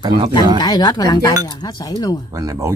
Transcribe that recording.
Canh hấp canh cải rết phải lăn tay à, hết sảy luôn à. Con này bổ.